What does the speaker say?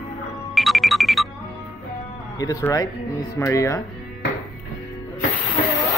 It is right, Miss Maria.